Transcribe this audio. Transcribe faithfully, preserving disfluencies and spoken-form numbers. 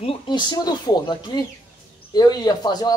No, em cima do forno aqui, eu ia fazer uma